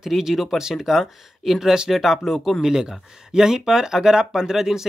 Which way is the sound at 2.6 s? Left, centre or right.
Centre.